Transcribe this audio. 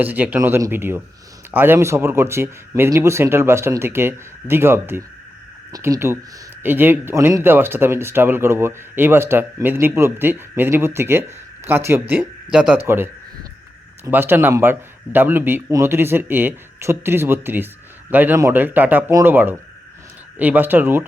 এসেছি একটা নতুন ভিডিও। আজ আমি সফর করছি মেদিনীপুর central bus stand থেকে দীঘা অবধি। কিন্তু এই যে অনিন্দিতা বাসটাতে আমি ট্রাভেল করব, এই বাসটা মেদিনীপুর অবধি, মেদিনীপুর থেকে কাঁথি অবধি যাতায়াত করে। বাসটার number WB 29 A 3632। গাড়িটার মডেল টাটা 1512। এই বাসটার রুট।